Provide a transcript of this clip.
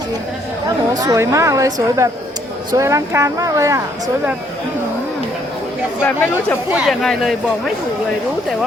โอ้โหสวยมากเลยสวยแบบสวยอลังการมากเลยอ่ะ สวยแบบ แบบไม่รู้จะพูดยังไงเลยบอกไม่ถูกเลยรู้แต่ว่า